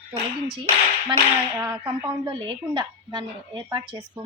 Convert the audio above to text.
తొలగించి మన కంపౌండ్లో లేకుండా దాన్ని ఏర్పాటు చేసుకో.